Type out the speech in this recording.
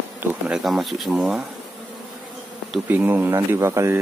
Tuh mereka masuk semua. Tuh bingung nanti bakal.